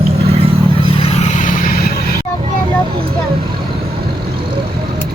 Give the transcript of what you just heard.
Yellow.